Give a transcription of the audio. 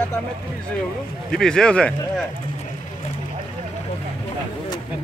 Diretamente de Viseu, viu? De Viseu, Zé? É.